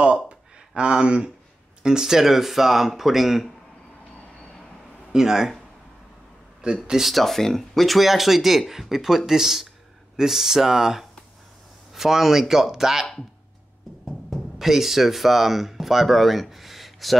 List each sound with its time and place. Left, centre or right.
0.3 s a sound: right
1.8 s speech: centre
5.1 s speech: centre
6.6 s speech: centre
7.1 s speech: centre
14.0 s speech: centre